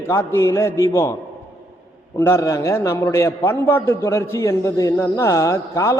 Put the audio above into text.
கார்த்திகையில் தீபம் கொண்டாடுறாங்க. நம்மளுடைய பண்பாட்டு தொடர்ச்சி என்பது என்னன்னா, கால.